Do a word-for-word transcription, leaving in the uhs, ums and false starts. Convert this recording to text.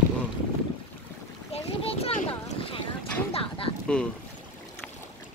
嗯。也是被撞倒了，海浪冲倒的。嗯。